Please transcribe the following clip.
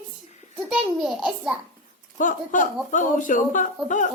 Tut elimi Esra. Ho ho ho uşağım, ho ho.